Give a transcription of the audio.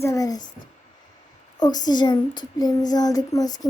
Everest. Oksijen tüplerimizi aldık, maske.